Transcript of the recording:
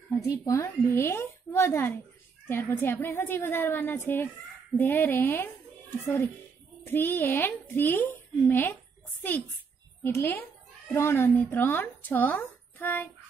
હજી પણ બે વધારે. ત્યાર પછી આપણે હજી વધારવાના છે. There and, sorry, 3 and 3 make 6, એટલે 3 અને 3 6 થાય.